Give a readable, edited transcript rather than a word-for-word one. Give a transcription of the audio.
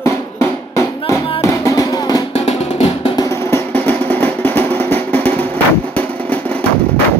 अंदर मार।